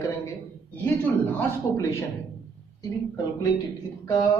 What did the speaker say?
करेंगे। ये जो लार्ज पॉपुलेशन है, ये भी कैलकुलेटेड, इसका।